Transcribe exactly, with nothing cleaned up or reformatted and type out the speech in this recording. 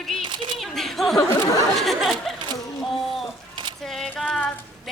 여기 키링인데요. 어, 제가.